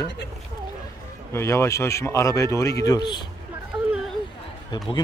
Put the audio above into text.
Böyle yavaş yavaş şimdi arabaya doğru gidiyoruz. Bugün